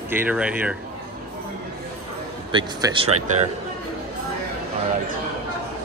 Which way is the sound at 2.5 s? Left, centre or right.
Centre.